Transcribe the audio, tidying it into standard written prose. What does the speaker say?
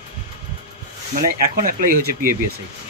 মানে এখন অ্যাপ্লাই হয়েছে পিএবিএসআই।